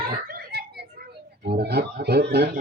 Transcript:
เอาละครับโค้ชแบงค์